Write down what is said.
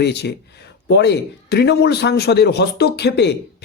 হয়েছে। পরে তৃণমূল সাংসদের হস্তক্ষেপে।